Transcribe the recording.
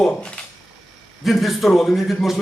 Він відсторонений від можливості.